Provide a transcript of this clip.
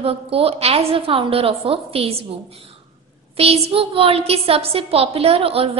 को as a founder of a Facebook. Facebook world की सबसे पॉपुलर और